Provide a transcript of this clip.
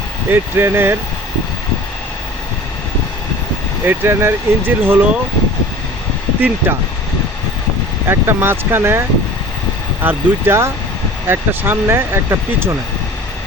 এই ট্রেনের ইঞ্জিন হলো তিনটা, একটা মাঝখানে আর দুইটা, একটা সামনে একটা পিছনে।